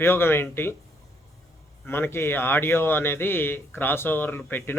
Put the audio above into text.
ఉపయోగం ఏంటి, మనకి ఆడియో అనేది క్రాస్ ఓవర్లు పెట్టిన.